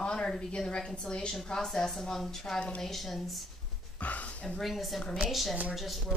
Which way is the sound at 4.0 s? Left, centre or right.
Left.